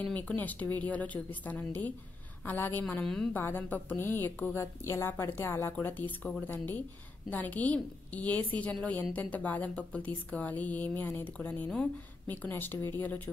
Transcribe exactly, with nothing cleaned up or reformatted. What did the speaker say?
నేను మీకు నెక్స్ట్ వీడియోలో చూపిస్తానండి. అలాగే మనం బాదం పప్పుని ఎక్కువగా ఎలా పడితే అలా కూడా తీసుకోకూడదండి. దానికి ఏ సీజన్లో ఎంతెంత బాదం పప్పులు తీసుకోవాలి ఏమి అనేది కూడా నేను మీకు నెక్స్ట్ వీడియోలో చూ.